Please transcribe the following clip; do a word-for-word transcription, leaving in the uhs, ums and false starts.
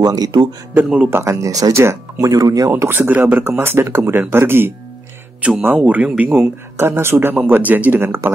Uang itu dan melupakannya saja, menyuruhnya untuk segera berkemas dan kemudian pergi. Cuma Wuryong bingung karena sudah membuat janji dengan kepala.